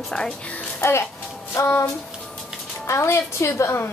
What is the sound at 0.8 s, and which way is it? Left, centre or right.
Speech, left.